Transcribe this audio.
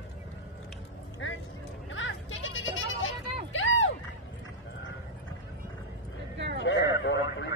Turn. Come on. Kick, kick, kick, kick, kick, kick, go! Good girl.